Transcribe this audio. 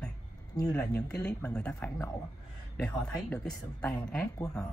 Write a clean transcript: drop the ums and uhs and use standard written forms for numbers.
Này, như là những cái clip mà người ta phản nộ để họ thấy được cái sự tàn ác của họ.